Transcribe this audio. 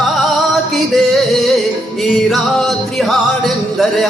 ಹಾಕಿದೆ ಈ ರಾತ್ರಿ ಹಾಡೆಂದರೆ.